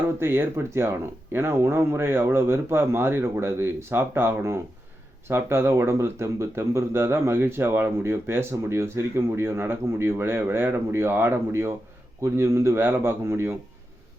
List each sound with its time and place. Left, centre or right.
0.2 s speech: right